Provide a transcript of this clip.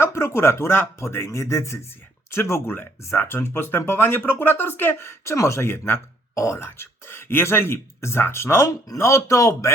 Prokuratura podejmie decyzję, czy w ogóle zacząć postępowanie prokuratorskie, czy może jednak olać. Jeżeli zaczną, no to